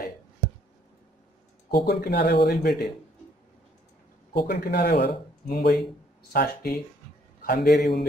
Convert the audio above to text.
आहे. कोकण किनाऱ्यावरील बेटे. कोकण किनाऱ्यावर मुंबई, साष्टी, खांदेरी.